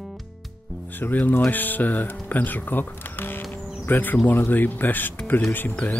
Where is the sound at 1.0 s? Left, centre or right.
Left.